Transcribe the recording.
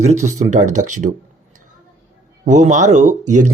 ఎదురు చూస్తుంటాడు దక్షుడు. ఓ మారు.